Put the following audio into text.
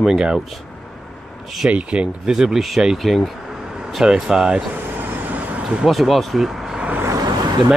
Coming out, shaking, visibly shaking, terrified. So what it was, the